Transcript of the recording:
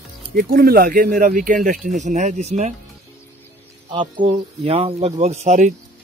ये कुल मिला के मेरा वीकेंड डेस्टिनेशन है, जिसमें आपको यहाँ लगभग सारी।